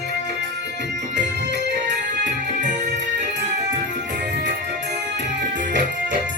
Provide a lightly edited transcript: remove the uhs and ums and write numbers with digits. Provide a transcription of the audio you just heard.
(no speech)